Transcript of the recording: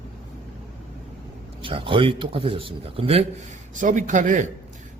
자, 거의 똑같아졌습니다. 근데 cervical에